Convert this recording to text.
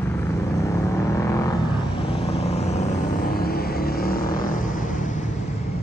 (no speech)